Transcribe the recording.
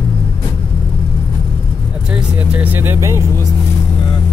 A terceira é bem justa. É.